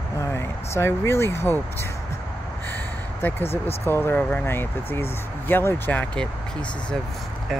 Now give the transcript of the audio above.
All right, so I really hoped that because it was colder overnight, that these yellow jacket pieces of